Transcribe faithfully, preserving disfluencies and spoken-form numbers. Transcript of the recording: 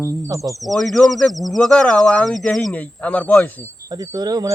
ওইরকম যে গুরু গারাও আমি দেখি নাই আমার বয়সে। আদি তোরেও মনে।